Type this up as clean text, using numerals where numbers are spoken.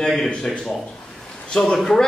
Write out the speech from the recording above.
Negative 6 volts. So the correct